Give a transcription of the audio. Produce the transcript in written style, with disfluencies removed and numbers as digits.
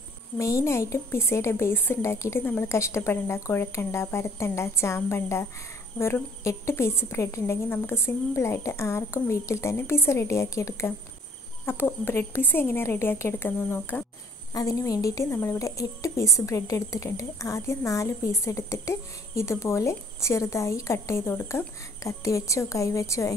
മെയിനായിട്ടും പിസ്സയുടെ ബേസ് ഉണ്ടാക്കിയിട്ട് നമ്മൾ കഷ്ടപ്പെടണ്ട, കുഴക്കണ്ട, പരത്തണ്ട, ചാമ്പണ്ട. വെറും 8 പീസ് ബ്രെഡ് ഉണ്ടെങ്കിൽ നമുക്ക് സിമ്പിളായിട്ട് ആർക്കും വീട്ടിൽ തന്നെ പിസ്സ റെഡിയാക്കിയെടുക്കാം. അപ്പോൾ ബ്രെഡ് പിസ്സ എങ്ങനെ റെഡിയാക്കിയെടുക്കുന്നത് നോക്കാം. അതിന് വേണ്ടിയിട്ട് നമ്മളിവിടെ 8 പീസ് ബ്രെഡ് എടുത്തിട്ടുണ്ട്. ആദ്യം 4 പീസ് എടുത്തിട്ട് ഇതുപോലെ ചെറുതായി കട്ട് ചെയ്ത് കൊടുക്കാം. കത്തി വെച്ചോ കൈ വെച്ചോ.